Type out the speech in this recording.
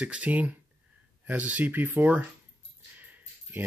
16 has a CP4.